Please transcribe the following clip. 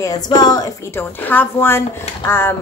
As well if you don't have one.